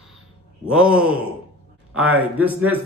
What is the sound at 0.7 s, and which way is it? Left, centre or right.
A man's voice, centre.